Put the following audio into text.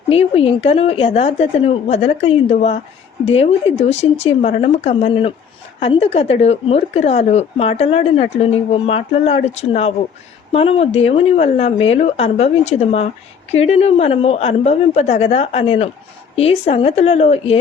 నీవు ఇంకనూ యథార్థతను వదలకయుందువా? దేవుని దూషించి మరణము కమ్మనెను. అందుకతడు, మూర్ఖురాలు మాటలాడినట్లు నీవు మాట్లాడుచున్నావు. మనము దేవుని వలన మేలు అనుభవించుదుమా? కీడును మనము అనుభవింపదగదా అనెను. ఈ సంగతులలో ఏ